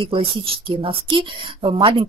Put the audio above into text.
Классические носки маленькие.